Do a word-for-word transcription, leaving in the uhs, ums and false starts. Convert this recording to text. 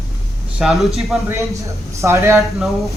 शालूची पण रेंज साडेआठ नऊ.